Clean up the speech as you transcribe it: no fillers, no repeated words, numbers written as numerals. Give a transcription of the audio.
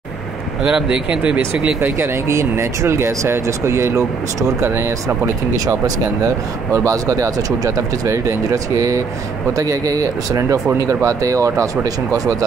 अगर आप देखें तो ये बेसिकली कर क्या रहे हैं कि ये नेचुरल गैस है जिसको ये लोग स्टोर कर रहे हैं इस तरह पॉलीथीन के शॉपर्स के अंदर, और बाज़ औक़ात हाथ से छूट जाता है, which is very dangerous. ये होता क्या है कि सिलेंडर अफोर्ड नहीं कर पाते और ट्रांसपोर्टेशन कॉस्ट बहुत।